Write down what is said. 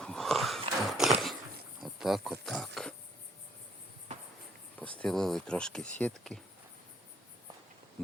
Так, отак, отак. Постелили трошки сітки.